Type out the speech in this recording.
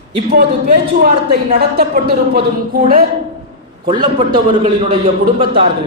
இப்போது பேச்சுவார்த்தை நடத்தப்பட்டிருப்பதும் கூட கொல்லப்பட்டவர்களினுடைய குடும்பத்தார்கள்.